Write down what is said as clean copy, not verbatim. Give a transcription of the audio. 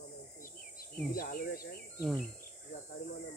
ఇది ఆలదే కానీ. ఇక కడిమాన.